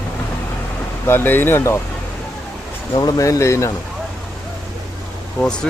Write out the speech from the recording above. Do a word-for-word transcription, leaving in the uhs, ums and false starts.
ഇതാ ലൈന് കണ്ടോ? നമ്മൾ മെയിൻ ലൈനാണ്. പോസ്റ്റ്.